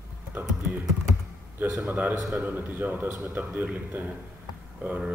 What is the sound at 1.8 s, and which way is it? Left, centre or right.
A man's voice, right.